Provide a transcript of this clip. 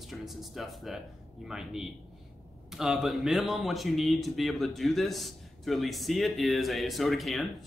Instruments and stuff that you might need. But minimum, what you need to be able to do this, to at least see it, is a soda can.